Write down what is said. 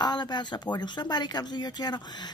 All about support. If somebody comes to your channel,